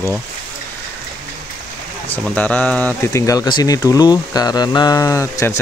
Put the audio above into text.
Sementara ditinggal ke sini dulu karena genset.